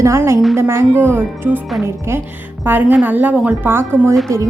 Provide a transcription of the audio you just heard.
அதனால் நான் இந்த மேங்கோ சூஸ் பண்ணியிருக்கேன். பாருங்கள், நல்லா உங்களுக்கு பார்க்கும் போதே தெரியும்.